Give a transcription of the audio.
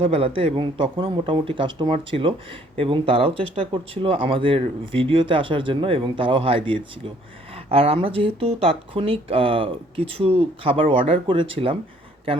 সন্ধ্যাবেলাতে এবং তখনও মোটামুটি কাস্টমার ছিল এবং তারাও চেষ্টা করছিল আমাদের ভিডিওতে আসার জন্য এবং তারাও হাই দিয়েছিল। আর আমরা যেহেতু তাৎক্ষণিক কিছু খাবার অর্ডার করেছিলাম, কেন।